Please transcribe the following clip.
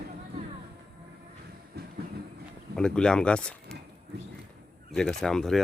অনেকগুলি আম গাছ, যে গাছে আম ধরে।